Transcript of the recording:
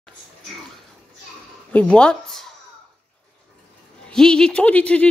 Wait, what? He told you to do.